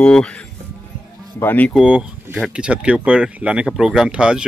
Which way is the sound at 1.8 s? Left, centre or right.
Centre.